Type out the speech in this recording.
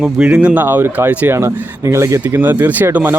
വിഴുങ്ങുന്ന ആ ഒരു കാഴ്ചയാണ് നിങ്ങളിലേക്ക് എത്തിക്കുന്നത്. തീർച്ചയായിട്ടും.